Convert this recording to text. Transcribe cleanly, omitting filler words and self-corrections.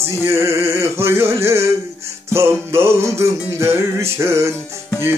Hayale tam daldım derken.